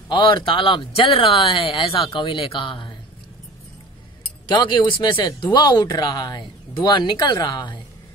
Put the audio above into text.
और तालाब जल रहा है, ऐसा कवि ने कहा है, क्योंकि उसमें से धुआं उठ रहा है, धुआं निकल रहा है।